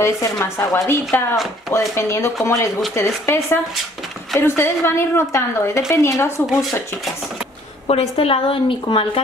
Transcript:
Puede ser más aguadita o dependiendo cómo les guste de espesa. Pero ustedes van a ir notando, es dependiendo a su gusto, chicas. Por este lado en mi comalca